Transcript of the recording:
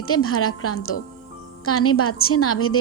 ভারাক্রান্ত। কানে বাজছে নাভেদের।